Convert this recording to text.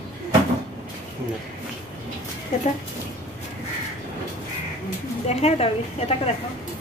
এটা দেখাই দাও, এটাকে দেখাও।